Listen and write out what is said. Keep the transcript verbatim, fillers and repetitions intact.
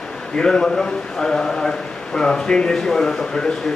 ఈరోజు మాత్రం ఆ- ఆ- మనం అబ్స్టైన్ చేసి వాళ్ళ ప్రొటెస్ట్.